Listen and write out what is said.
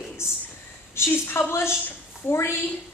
She's published 40